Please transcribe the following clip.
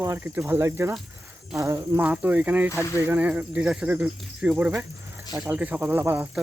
আর কিছু ভালো লাগছে না। আর মা তো এখানেই থাকবে, এখানে দিদার সাথে শুয়ে পড়বে। আর কালকে সকালবেলা আবার আসতে।